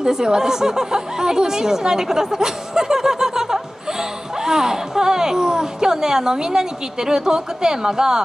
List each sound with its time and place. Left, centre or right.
0.0 s a woman's voice: centre